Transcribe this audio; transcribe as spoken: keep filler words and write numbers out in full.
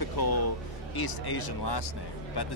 Typical East Asian last name, but the